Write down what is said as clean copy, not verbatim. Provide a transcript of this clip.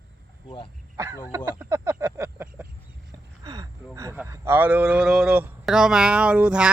กลัว กลัววัว กลัววัว เอาดู ดู ดู ดู เข้ามา เอาดูทาง